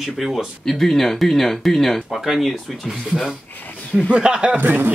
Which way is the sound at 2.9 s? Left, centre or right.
Centre.